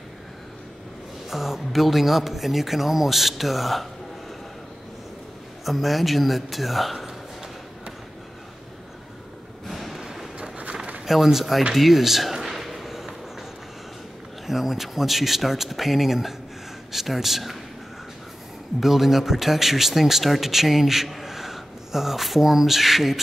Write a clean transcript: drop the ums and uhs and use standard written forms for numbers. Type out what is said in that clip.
Building up, and you can almost imagine that Ellen's ideas, you know, once she starts the painting and starts building up her textures, things start to change forms, shapes.